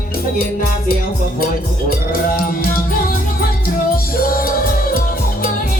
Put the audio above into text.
ถ้าเย็นหน้าเสียวก็คอยผู้รำ น้องโดนคนรูปหล่อคงไม่